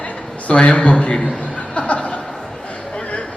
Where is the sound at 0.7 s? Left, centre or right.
Left.